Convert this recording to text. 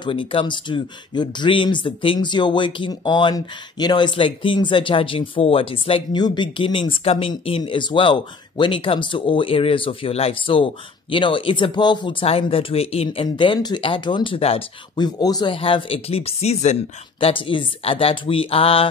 When it comes to your dreams, the things you're working on, you know, it's like things are charging forward. It's like new beginnings coming in as well when it comes to all areas of your life. So, you know, it's a powerful time that we're in. And then to add on to that, we've also have eclipse season that we are.